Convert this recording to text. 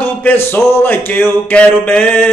Pessoa que eu quero bem.